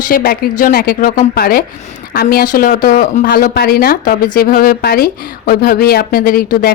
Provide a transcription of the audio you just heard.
Shape এক একজন এক এক রকম পারে। আমি আসলে অত ভালো পারি না, তবে যেভাবে পারি ওইভাবেই আপনাদের একটু।